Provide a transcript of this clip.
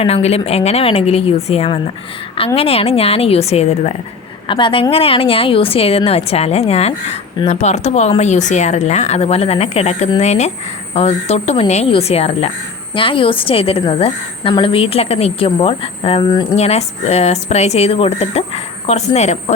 വേണമെങ്കിലും എങ്ങനെ വേണമെങ്കിലും യൂസ് ചെയ്യാമെന്ന്. അങ്ങനെയാണ് ഞാൻ യൂസ് ചെയ്തിരുന്നത്. അപ്പോൾ അതെങ്ങനെയാണ് ഞാൻ യൂസ് ചെയ്തതെന്ന് വെച്ചാൽ, ഞാൻ പുറത്ത് പോകുമ്പോൾ യൂസ് ചെയ്യാറില്ല. അതുപോലെ തന്നെ കിടക്കുന്നതിന് തൊട്ട് മുന്നേ യൂസ് ചെയ്യാറില്ല. ഞാൻ യൂസ് ചെയ്തിരുന്നത് നമ്മൾ വീട്ടിലൊക്കെ നിൽക്കുമ്പോൾ ഇങ്ങനെ സ്പ്രേ ചെയ്ത് കൊടുത്തിട്ട് കുറച്ച് നേരം.